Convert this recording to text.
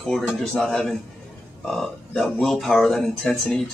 Quarter and just not having that willpower, that intensity.